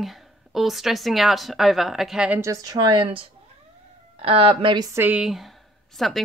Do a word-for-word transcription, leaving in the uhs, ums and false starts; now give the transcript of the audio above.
Or stressing out over, okay, and just try and uh, maybe see something.